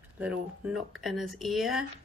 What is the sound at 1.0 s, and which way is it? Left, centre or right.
Speech, centre.